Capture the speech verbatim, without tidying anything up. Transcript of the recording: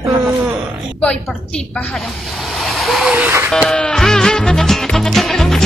Voy por ti, pájaro.